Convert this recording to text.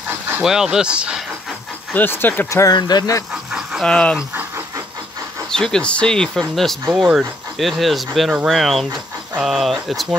Well, this took a turn, didn't it? As you can see from this board, it has been around. It's one